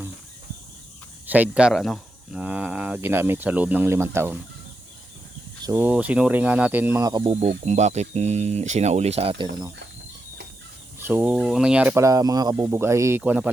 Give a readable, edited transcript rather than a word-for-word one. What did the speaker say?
Sidecar ano na ginamit sa loob ng 5 taon. So sinuri nga natin, mga kabubog, kung bakit sinauli sa atin ano. So ang nangyari pala, mga kabubog, ay kuha na pala.